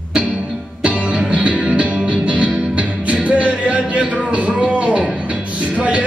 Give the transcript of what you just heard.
Теперь я не дружу с твоей.